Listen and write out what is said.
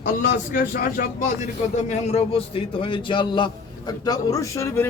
আল্লাহ, আজকে শাহ শাহবাজের কদমে আমরা উপস্থিত হয়েছি। আল্লাহ, একটা উরুস শরীফের।